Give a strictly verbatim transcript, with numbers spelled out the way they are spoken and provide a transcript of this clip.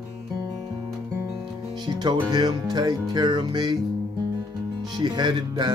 She told him, take care of me. She headed down.